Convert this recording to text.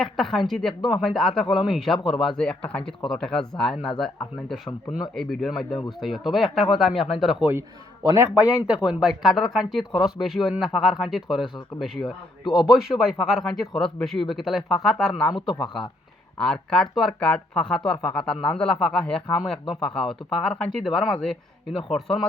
একটা খাঞ্চিত একদম আপনার আতে কলমে হিসাব করবা যে একটা খাঞ্চিত কত টাকা যায় না যায়, আপনার সম্পূর্ণ এই ভিডিওর মাধ্যমে বুঝতে হবে। তবে একটা কথা আমি আপনার কই, অনেক বাইয়াইনতে কইন ভাই কাঠের খাঞ্চিত খরচ বেশি হয় না ফাঁকার খাঞ্চিত খরচ বেশি হয়? তো অবশ্য ভাই ফাঁকার খাঞ্চিত খরচ বেশি হইবে কি, তাহলে ফাঁকা তার নামও তো ফাঁকা, আর কাঠ তো আর কাঠ, ফাঁকা তো আর ফাঁকা, তার নাম জ্বালা ফাঁকা, হে খামও একদম ফাঁকা হয়। তো ফাঁকার খাঞ্চি দেবার মাঝে কিন্তু খরচর মাঝে।